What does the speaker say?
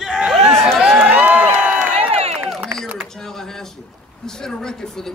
As mayor of Tallahassee. He set a record for the